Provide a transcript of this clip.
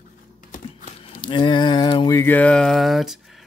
And we got